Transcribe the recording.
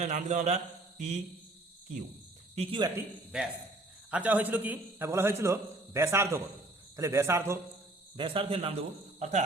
নাম দিলাম আমরা PQ। PQ একটি ব্যাস। আর চাওয়া হয়েছিল কি না, বলা হয়েছিল ব্যাসার্ধ কত। তাহলে ব্যাসার্ধের নাম দেবো, অর্থাৎ।